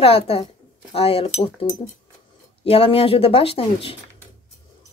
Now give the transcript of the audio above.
Grata a ela por tudo. E ela me ajuda bastante.